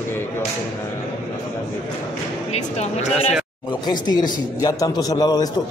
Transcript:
Que va a ser una final muy difícil. Listo, muchas gracias. Lo que es Tigres, y ya tanto se ha hablado de esto.